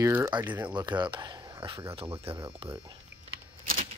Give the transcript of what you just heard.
Here, I didn't look up. I forgot to look that up, but.